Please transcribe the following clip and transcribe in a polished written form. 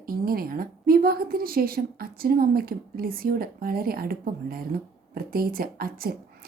ഇങ്ങനെയാണ്. വിവാഹത്തിന് ശേഷം അച്ഛനും അമ്മയ്ക്കും ലിസിയോട് വളരെ അടുപ്പമുണ്ടായിരുന്നു. പ്രത്യേകിച്ച് അച്ഛൻ.